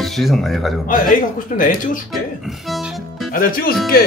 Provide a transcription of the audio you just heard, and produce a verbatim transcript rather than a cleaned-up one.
시성 많이 가져가. 아, A 갖고 싶으면 A 찍어줄게. 아, 내가 찍어줄게.